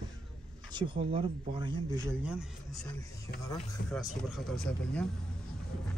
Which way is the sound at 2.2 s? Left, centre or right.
Centre.